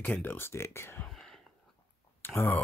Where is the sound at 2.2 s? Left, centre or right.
Left.